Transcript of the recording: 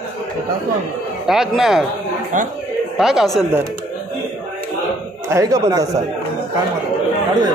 टाक ना, टाक असेल तर. आहे का पण तसा?